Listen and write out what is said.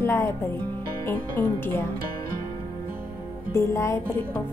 Library in India. The Library of